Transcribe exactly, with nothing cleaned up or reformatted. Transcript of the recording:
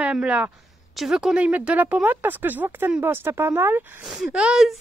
Même là. Tu veux qu'on aille mettre de la pommade parce que je vois que t'as une bosse, t'as pas mal? Ah,